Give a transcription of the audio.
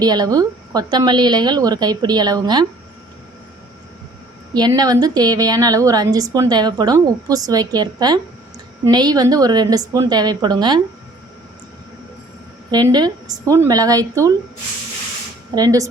அளவு, கொத்தமல்லி இலைகள் ஒரு கைப்பிடி அளவுங்க. எண்ணெய் வந்து தேவையான அளவு ஒரு 5 ஸ்பூன் தேவைப்படும். உப்பு சுவைக்கேற்ப. நெய் வந்து ஒரு 2 ஸ்பூன் தேவைப்படுங்க. 2 ஸ்பூன் மிளகாய்த்தூள், 2.